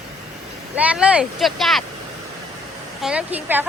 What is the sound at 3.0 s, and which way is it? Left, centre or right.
Speech, centre.